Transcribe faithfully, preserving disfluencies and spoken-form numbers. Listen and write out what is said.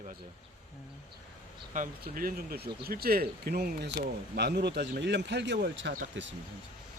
맞아요. 한 일 년 정도 지었고 실제 귀농해서 만으로 따지면 일 년 팔 개월 차 딱 됐습니다. 현재.